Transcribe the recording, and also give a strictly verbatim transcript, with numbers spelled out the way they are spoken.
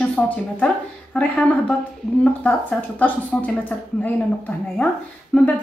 سنتيمتر. رايحة نهبط النقطة تاع ثلاثة عشر سنتيمتر، نعين النقطة هنايا. من بعد.